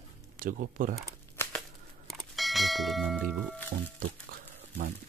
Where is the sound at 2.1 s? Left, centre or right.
Centre.